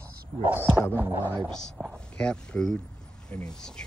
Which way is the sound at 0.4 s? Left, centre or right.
Right.